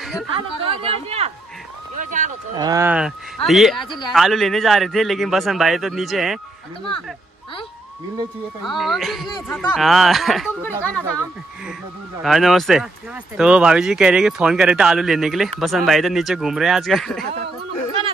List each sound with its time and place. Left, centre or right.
0.0 s chatter: centre
0.3 s speech: centre
2.6 s speech: centre
8.6 s speech: centre
12.2 s speech: centre